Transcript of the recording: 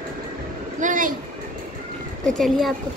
नहीं। तो चलिए आपको।